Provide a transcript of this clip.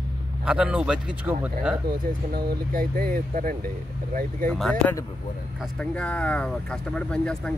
అతను నువ్వు బతికించుకోకపోతే దోసేసుకున్న వాళ్ళకి అయితే ఇస్తారండి, రైతుకి అయితే మాట్లాడి ఇప్పుడు పోనీ. కష్టంగా కష్టపడి పనిచేస్తాం.